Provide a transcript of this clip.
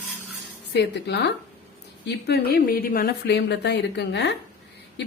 சேர்த்துக்கலாம். இப்பவுமே மீடியமான ஃப்ளேம்ல தான் இருக்குங்க.